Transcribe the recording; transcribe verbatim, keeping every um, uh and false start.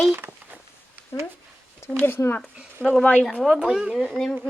Ти будеш знімати. Виливаю воду. Ой, не, не.